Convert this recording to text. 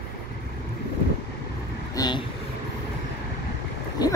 You